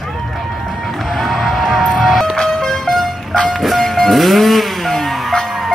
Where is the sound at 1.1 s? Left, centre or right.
Centre.